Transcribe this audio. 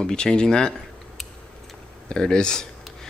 We'll be changing that. There it is.